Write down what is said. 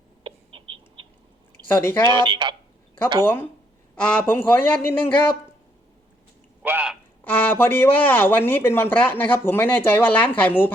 สวัสดีครับ สวัสดีครับ ครับผม ผมขออนุญาตนิดนึงครับ ว่า พอดีว่าวันนี้เป็นวันพระนะครับ ผมไม่แน่ใจว่าร้านขายหมู